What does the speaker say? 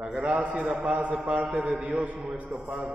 La gracia y la paz de parte de Dios nuestro Padre.